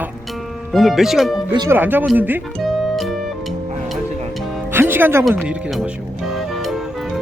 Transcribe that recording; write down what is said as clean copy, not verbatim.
오늘 몇 시간 안 잡았는데? 한 시간. 한 시간 잡았는데 이렇게 잡았쇼.